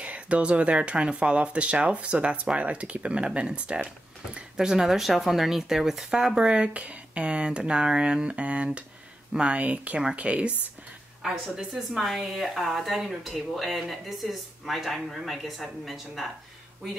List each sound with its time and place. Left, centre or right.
0.0 s speech: right
11.5 s speech: centre